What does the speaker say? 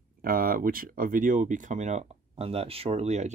Which a video will be coming out on that shortly.